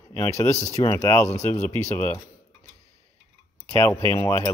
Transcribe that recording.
And like I said, this is 200 thousandths. It was a piece of a cattle panel I had.